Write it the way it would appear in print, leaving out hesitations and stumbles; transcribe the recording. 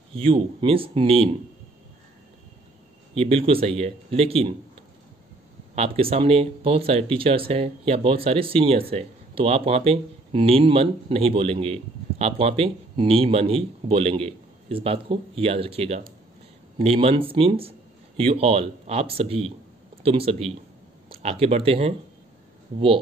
You means नीन, ये बिल्कुल सही है, लेकिन आपके सामने बहुत सारे टीचर्स हैं या बहुत सारे सीनियर्स हैं, तो आप वहाँ पे नीमन नहीं बोलेंगे, आप वहाँ पे नीमन ही बोलेंगे। इस बात को याद रखिएगा। नीमन means you all, आप सभी, तुम सभी। आगे बढ़ते हैं। वो।